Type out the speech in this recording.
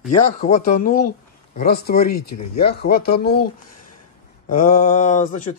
Я хватанул растворители, я хватанул, значит,